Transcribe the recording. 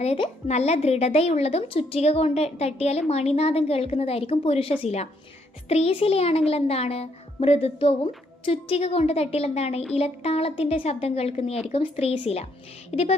അതായത് നല്ല ദൃഢതയുള്ളതും ചുറ്റിക കൊണ്ട് തട്ടിയാൽ മണിനാദം കേൾക്കുന്നതായിരിക്കും പുരുഷശില. സ്ത്രീശിലയാണെങ്കിൽ എന്താണ്? മൃദുത്വവും ചുറ്റിക കൊണ്ട് തട്ടിയാൽ എന്താണ്? ഇലത്താളത്തിന്റെ ശബ്ദം കേൾക്കുന്നതായിരിക്കും സ്ത്രീശില. ഇതിപ്പോൾ